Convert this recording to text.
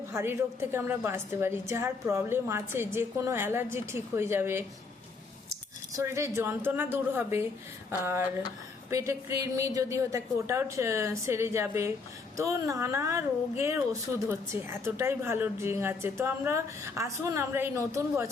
ভারী রোগ থেকে আমরা বাঁচতে পারি। যার প্রবলেম আছে, যে কোনো অ্যালার্জি ঠিক হয়ে যাবে, শরীরের যন্ত্রণা দূর হবে, আর পেটে কৃমি যদি হয়ে থাকে ওটাও সেরে যাবে। তো নানা রোগের ওষুধ হচ্ছে, এতটাই ভালো ড্রিঙ্ক আছে। তো আমরা আসুন, আমরা এই নতুন বছর।